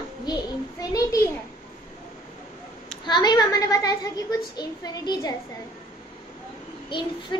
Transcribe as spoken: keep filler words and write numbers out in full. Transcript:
ये इन्फिनिटी है। हाँ, मेरी मम्मा ने बताया था कि कुछ इन्फिनिटी जैसा है। इन्फिनिटी।